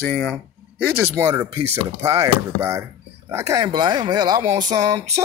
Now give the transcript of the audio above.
See him? He just wanted a piece of the pie, everybody. I can't blame him. Hell, I want some too.